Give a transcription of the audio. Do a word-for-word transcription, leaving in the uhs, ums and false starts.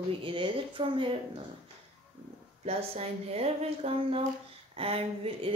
We erase it from here. No, no. Plus sign here will come now, and we will